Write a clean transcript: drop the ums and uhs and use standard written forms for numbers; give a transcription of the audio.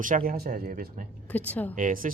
무시하게 하셔야죠, 예배 전에. 그쵸. 예,